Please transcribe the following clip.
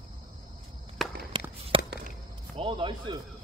Nice.